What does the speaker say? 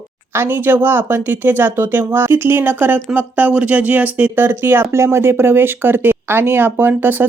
आणि जेव्हा आपण तिथे जातो तेव्हा तिथली नकारात्मकता ऊर्जा जी असते तर ती आपल्यामध्ये प्रवेश करते आणि आपण तसंच.